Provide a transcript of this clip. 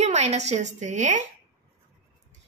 Minus చేస్తే.